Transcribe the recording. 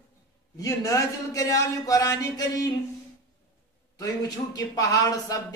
یہِ نٲزِل کریاو یہِ قرآنِ کریٖم، تُہۍ وٕچھِو کہِ پہاڑ سپدِ۔